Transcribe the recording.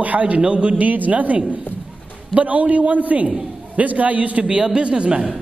Hajj, no good deeds, nothing. But only one thing. This guy used to be a businessman.